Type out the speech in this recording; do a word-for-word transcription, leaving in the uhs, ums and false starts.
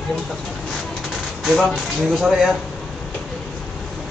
Ya Bang, minggu sore ya.